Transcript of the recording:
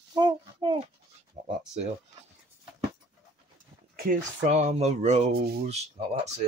Oh, oh. Not that seal. Kiss from a Rose. Not that seal.